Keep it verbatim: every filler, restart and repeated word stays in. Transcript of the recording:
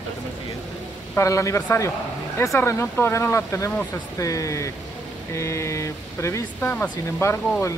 Para el aniversario. Esa reunión todavía no la tenemos este, eh, prevista, mas sin embargo el